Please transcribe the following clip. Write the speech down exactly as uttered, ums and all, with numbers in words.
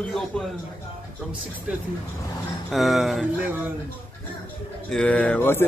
Open from six thirty Uh, eleven. Yeah, what's it?